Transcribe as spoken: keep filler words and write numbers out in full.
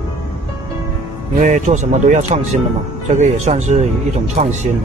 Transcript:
因为做什么都要创新的嘛，这个也算是一种创新。